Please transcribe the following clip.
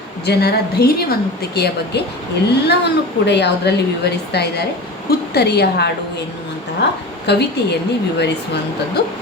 ಜನರ ಧೈರ್ಯವಂತಿಕೆಯ ಬಗ್ಗೆ ಎಲ್ಲವನ್ನು ಕೂಡ ಯಾವುದರಲ್ಲಿ ವಿವರಿಸ್ತಾ ಇದ್ದಾರೆ? ಹುತ್ತರಿಯ ಹಾಡು ಎನ್ನುವಂತಹ ಕವಿತೆಯಲ್ಲಿ ವಿವರಿಸುವಂಥದ್ದು.